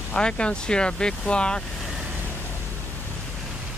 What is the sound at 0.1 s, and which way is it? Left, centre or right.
Speech, centre.